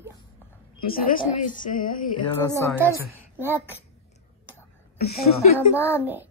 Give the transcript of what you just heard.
ما تهضرش معايا هي. يلا صاي. معاك مع مامي.